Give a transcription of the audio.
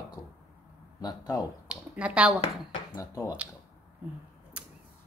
Natawa ko. Natawa ko. Natawa ko.